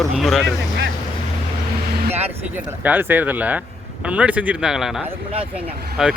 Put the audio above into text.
ஒரு 300 ஆடு இருக்குங்க. யாரும் செய்யறதில்ல. யாரும் செய்கிறதில்ல. ஆனால் முன்னாடி செஞ்சுருந்தாங்களாங்கண்ணா? அதுக்கு முன்னாடி செஞ்சாங்க. அது.